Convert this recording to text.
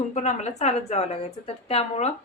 पण आम्हाला चालत जावं लागायचं. तर त्यामुळं.